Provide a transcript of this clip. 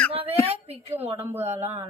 சும்மாவே பிக்கும் உடம்பு எல்லாம்.